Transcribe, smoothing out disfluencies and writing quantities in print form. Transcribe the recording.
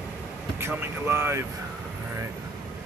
Coming alive. All right.